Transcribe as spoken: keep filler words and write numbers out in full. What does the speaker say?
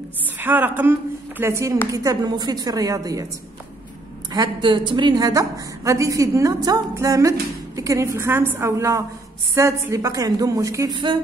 الصفحة رقم ثلاثين من كتاب المفيد في الرياضيات. هاد التمرين هذا غادي يفيدنا حتى التلاميذ اللي كاينين في الخامس أو لا السادس اللي باقي عندهم مشكل في.